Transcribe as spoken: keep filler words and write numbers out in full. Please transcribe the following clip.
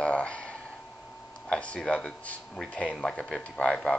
Uh, I see that it's retained like a fifty-five.